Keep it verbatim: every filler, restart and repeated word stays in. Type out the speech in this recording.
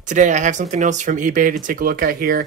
Today I have something else from eBay to take a look at here.